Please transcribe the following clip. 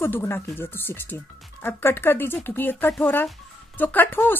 को दुगना कीजिए तो 16। अब कट कर दीजिए क्योंकि ये कट हो रहा है, जो कट हो।